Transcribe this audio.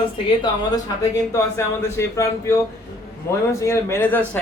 থেকে। তো আমাদের সাথে কিন্তু আছে আমাদের সেই প্রাণপ্রিয় ময়মনসিংহের ম্যানেজার।